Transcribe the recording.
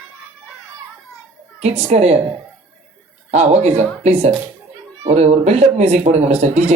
Kids கிடையாது. Okay sir, please sir, ஒரு build up music போடுங்க மிஸ்டர் டிஜே.